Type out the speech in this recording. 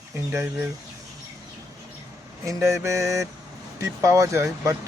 ইনড্রাইভে টিপ পাওয়া যায়, বাট।